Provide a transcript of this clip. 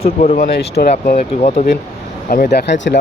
প্রচুর পরিমাণে স্টোরে আপনাদেরকে গতদিন আমি দেখাইছিলাম।